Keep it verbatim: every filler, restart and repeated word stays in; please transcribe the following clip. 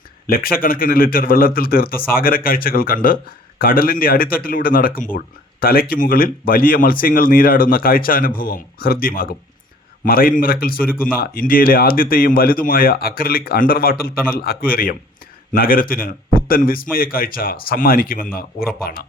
ലക്ഷക്കണക്കിന് ലിറ്റർ വെള്ളത്തിൽ തീർത്ത സാഗരക്കാഴ്ചകൾ കണ്ട് കടലിന്റെ അടിത്തട്ടിലൂടെ നടക്കുമ്പോൾ തലയ്ക്ക് മുകളിൽ വലിയ മത്സ്യങ്ങൾ നീരാടുന്ന കാഴ്ചാനുഭവം ഹൃദ്യമാകും. മറൈൻ മിറക്കിൾസ് ഒരുക്കുന്ന ഇന്ത്യയിലെ ആദ്യത്തെയും വലുതുമായ acrylic under water tunnel aquarium നഗരത്തിന് പുത്തൻ വിസ്മയ കാഴ്ച സമ്മാനിക്കുമെന്ന് ഉറപ്പാണ്.